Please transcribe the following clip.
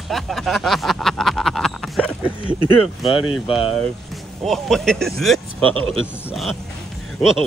You're funny, Bob. What is this pose? Whoa.